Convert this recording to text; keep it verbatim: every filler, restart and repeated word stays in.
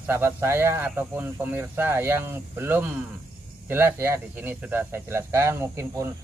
Sahabat saya ataupun pemirsa yang belum jelas ya, di sini sudah saya jelaskan. Mungkin pun.